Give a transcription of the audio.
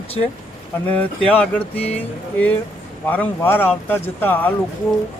છે અને ત્યાં આગળથી એ વારંવાર આવતા જતા આ લોકો.